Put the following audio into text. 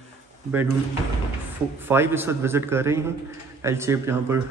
Bedroom 5 इस वक्त visit कर रही हूँ। एल शेप यहाँ पर।